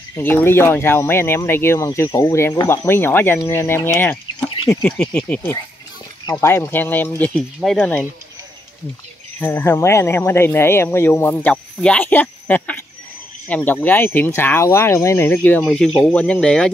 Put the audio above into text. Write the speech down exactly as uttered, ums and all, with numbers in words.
Kêu lý do làm sao mấy anh em ở đây kêu bằng sư phụ thì em cũng bật mí nhỏ cho anh, anh em nghe ha. Không phải em khen em gì, mấy đứa này mấy anh em ở đây nể em có vụ mà em chọc gái á. Em chọc gái thiện xạ quá rồi mấy này nó kêu em sư phụ bên vấn đề đó.